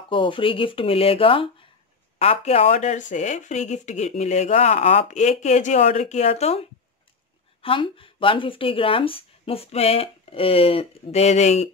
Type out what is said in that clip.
आपको free gift मिलेगा, आपके ऑर्डर से फ्री गिफ्ट मिलेगा। आप 1 kg order किया तो हम 150 ग्राम्स मुफ्त में दे देंगे।